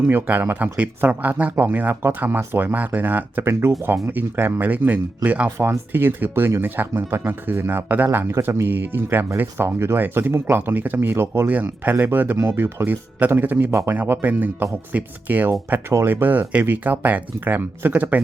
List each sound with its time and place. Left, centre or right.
0.0 s speech: right
3.5 s speech: right
4.1 s speech: right
13.7 s speech: right
13.9 s speech: right